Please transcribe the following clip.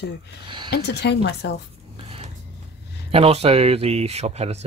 To entertain myself. And also the shop had a